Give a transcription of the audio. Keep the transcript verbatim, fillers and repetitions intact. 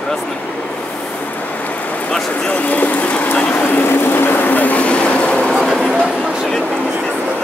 Красным. Ваше дело, но лучше туда не поедете. Жилетка, естественно.